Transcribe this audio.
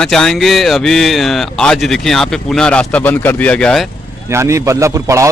चाहेंगे अभी आज देखिए यहाँ पे पुनः रास्ता बंद कर दिया गया है, यानी बदलापुर पड़ाव।